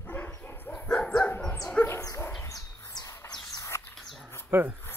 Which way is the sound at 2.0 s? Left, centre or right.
Left.